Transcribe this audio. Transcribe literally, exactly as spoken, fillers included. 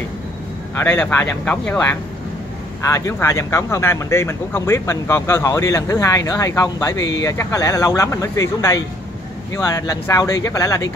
Ở đây là phà Vàm Cống nha các bạn. À, chuyến phà Vàm Cống hôm nay mình đi mình cũng không biết mình còn cơ hội đi lần thứ hai nữa hay không, bởi vì chắc có lẽ là lâu lắm mình mới đi xuống đây. Nhưng mà lần sau đi chắc có lẽ là đi.